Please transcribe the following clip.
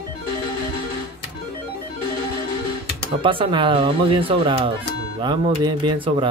No pasa nada, vamos bien sobrados. Vamos bien, bien sobrados.